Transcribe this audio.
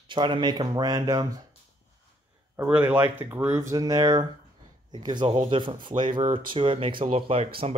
Try to make them random. I really like the grooves in there. It gives a whole different flavor to it. Makes it look like somebody